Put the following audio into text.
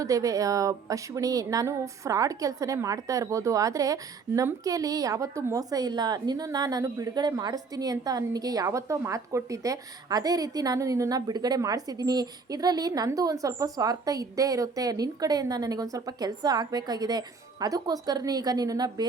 ದೇವೆ ಅಶ್ವಿನಿ, ನಾನು ಫ್ರಾಡ್ ಕೆಲಸನೇ ಮಾಡ್ತಾ ಇರ್ಬೋದು, ಆದರೆ ನಂಬಿಕೆಯಲ್ಲಿ ಯಾವತ್ತೂ ಮೋಸ ಇಲ್ಲ. ನಿನ್ನನ್ನು ನಾನು ಬಿಡುಗಡೆ ಮಾಡಿಸ್ತೀನಿ ಅಂತ ನಿನಗೆ ಯಾವತ್ತೋ ಮಾತು ಕೊಟ್ಟಿದ್ದೆ. ಅದೇ ರೀತಿ ನಾನು ನಿನ್ನನ್ನು ಬಿಡುಗಡೆ ಮಾಡಿಸಿದ್ದೀನಿ. ಇದರಲ್ಲಿ ನಂದು ಒಂದು ಸ್ವಲ್ಪ ಸ್ವಾರ್ಥ ಇದ್ದೇ ಇರುತ್ತೆ. ನಿನ್ನ ಕಡೆಯಿಂದ ನನಗೊಂದು ಸ್ವಲ್ಪ ಕೆಲಸ ಆಗಬೇಕಾಗಿದೆ. ಅದಕ್ಕೋಸ್ಕರನೇ ಈಗ ನಿನ್ನನ್ನು.